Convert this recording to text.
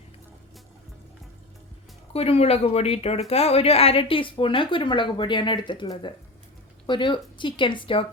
കുരുമുളക് പൊടി ഇട്ട് കൊടുക്കുക. ഒരു അര ടീസ്പൂണ് കുരുമുളക് പൊടിയാണ് എടുത്തിട്ടുള്ളത്. ഒരു ചിക്കൻ സ്റ്റോക്ക്.